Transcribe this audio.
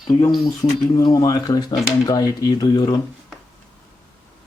Duyuyor musunuz bilmiyorum ama arkadaşlar, ben gayet iyi duyuyorum.